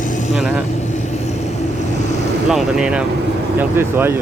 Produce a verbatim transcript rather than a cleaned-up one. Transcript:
เนี่ยนะฮะ ร่องตัวนี้นะครับยังสวยๆอยู่.